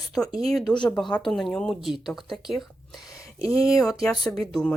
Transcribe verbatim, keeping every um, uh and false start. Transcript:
І дуже багато на ньому діток таких. І от я собі думаю,